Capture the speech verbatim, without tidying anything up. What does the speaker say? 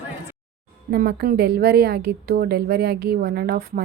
ನಮ್ಮ ಅಕ್ಕಂಗೆ ಡೆಲ್ವರಿ ಆಗಿತ್ತು. ಡೆಲ್ವರಿ ಆಗಿ one and half.